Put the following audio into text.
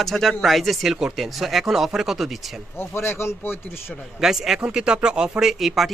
5000 প্রাইজে সেল করতেন। সো এখন অফারে কত দিচ্ছেন? অফারে এখন 3500 টাকা। গাইস, এখন কিন্তু আপনারা অফারে এই পার্টি।